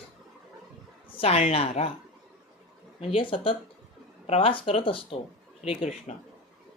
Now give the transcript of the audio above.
चालणारा, म्हणजे सतत प्रवास करत असतो श्रीकृष्ण.